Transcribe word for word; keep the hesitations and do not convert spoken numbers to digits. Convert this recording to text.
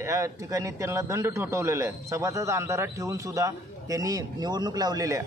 या ठिकाणी त्यांना दंड ठोठवलेला आहे. सभासद अंधारात ठेवून सुद्धा त्यांनी निवडणूक लावलेली आहे.